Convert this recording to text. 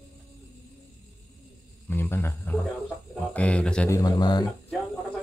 Menyimpan. Nah, oke, udah jadi teman-teman.